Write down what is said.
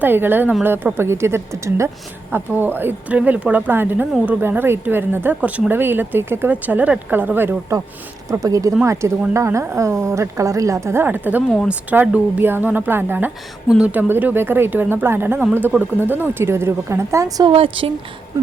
തൈകൾ നമ്മൾ പ്രൊപ്പഗേറ്റ് ചെയ്തെടുത്തിട്ടുണ്ട്. അപ്പോൾ ഇത്രയും വലുപ്പമുള്ള പ്ലാന്റിന് 100 രൂപയാണ് റേറ്റ് വരുന്നത്. കുറച്ചും കൂടെ വെയിലത്തേക്കൊക്കെ വെച്ചാൽ റെഡ് കളർ വരും കേട്ടോ. പ്രൊപ്പഗേറ്റ് ചെയ്ത് മാറ്റിയത് കൊണ്ടാണ് റെഡ് കളർ ഇല്ലാത്തത്. അടുത്തത് മോൺസ്ട്ര ഡൂബിയ എന്ന് പറഞ്ഞ പ്ലാന്റാണ്. 350 രൂപയൊക്കെ റേറ്റ് വരുന്ന പ്ലാന്റാണ്. നമ്മളിത് കൊടുക്കുന്നത് 120 രൂപക്കാണ്. Thanks for watching.